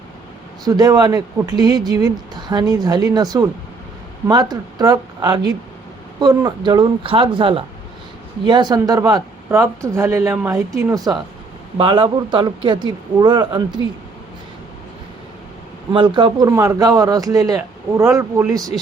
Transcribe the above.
सुदैवाने कुठलीही जीवितहानी झाली नसून मात्र ट्रक आगीत पूर्ण जळून खाक झाला. या संदर्भात प्राप्त झालेल्या माहितीनुसार बाळापूर तालुक्यातील उरळ अंत्री मलकापूर मार्गावर असलेल्या उरळ पोलीस.